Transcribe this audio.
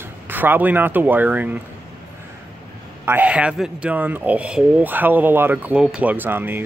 Probably not the wiring. I haven't done a whole hell of a lot of glow plugs on these.